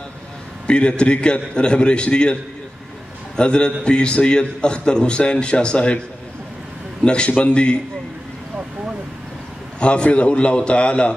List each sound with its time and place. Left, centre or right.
0.7 s a man's voice: left
3.3 s a man's voice: centre
7.0 s a man's voice: centre
9.8 s a man's voice: left